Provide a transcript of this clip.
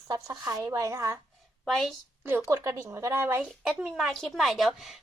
Subscribe ไว้นะคะ ไว้หรือกดกระดิ่งไว้ก็ได้ไว้แอดมินมาคลิปใหม่เดี๋ยว